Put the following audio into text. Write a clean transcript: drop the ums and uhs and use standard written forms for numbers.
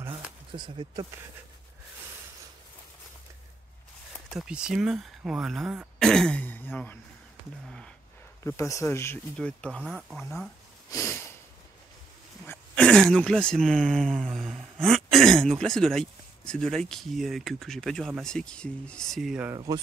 Voilà, donc ça va être top. Topissime, voilà. Alors, le passage, il doit être par là, voilà. Donc là, c'est mon... Donc là, c'est de l'ail. C'est de l'ail que j'ai pas dû ramasser, qui s'est